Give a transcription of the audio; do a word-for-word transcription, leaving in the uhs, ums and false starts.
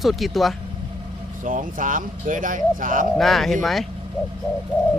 สุดกี่ตัว สองสามเคยได้สาม น่าเห็นไหม